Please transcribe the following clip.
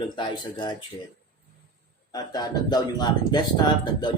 Lang tayo sa gadget. At nag-down yung aking desktop, nag-down.